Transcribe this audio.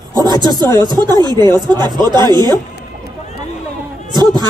맞췄어요. 서다희래요. 서다희. 아, 서다희. 아니에요? 서다.